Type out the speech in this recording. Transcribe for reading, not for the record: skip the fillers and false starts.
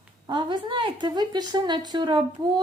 А ви знаєте, ви пішли на цю роботу.